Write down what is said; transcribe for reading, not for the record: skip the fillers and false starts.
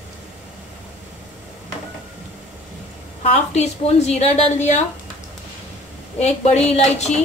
Half tea spoon ज़ीरा डाल दिया, एक बड़ी इलायची।